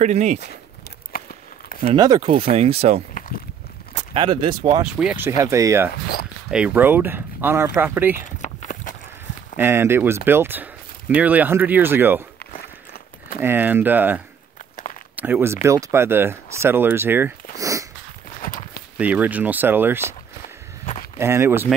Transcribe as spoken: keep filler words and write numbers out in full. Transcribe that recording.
Pretty neat. And another cool thing, so out of this wash, we actually have a, uh, a road on our property, and it was built nearly a hundred years ago. And uh, it was built by the settlers here, the original settlers, and it was made.